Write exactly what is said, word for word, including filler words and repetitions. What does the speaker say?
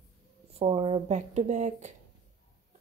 For back to back.